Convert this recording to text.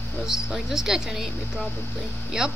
Was like, this guy can eat me probably. Yep.